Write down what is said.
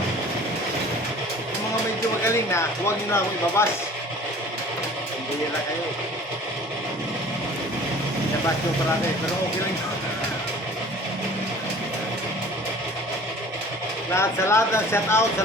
Yung mga medyo magaling na, huwag niyo na akong ibabas. Hindi na kayo. Ibabas nyo parati, pero okay lang yun. Lahat sa lahat ng shout out sa